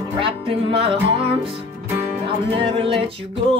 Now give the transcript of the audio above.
Wrapping my arms, and I'll never let you go.